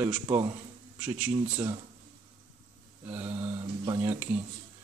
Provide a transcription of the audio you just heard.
Już po przycince baniaki.